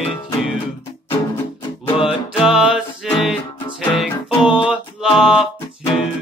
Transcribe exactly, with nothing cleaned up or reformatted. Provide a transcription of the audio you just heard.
You? What does it take for love to